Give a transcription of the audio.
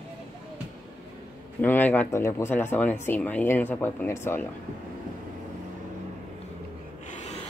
No, el gato le puse la sábana encima y él no se puede poner solo.